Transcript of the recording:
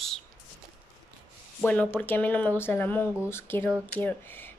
Bueno, porque a mí no me gusta el Among Us. Quiero.